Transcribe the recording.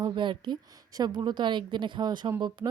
হবে আর কি। সবগুলো তো আর একদিনে খাওয়া সম্ভব নয়।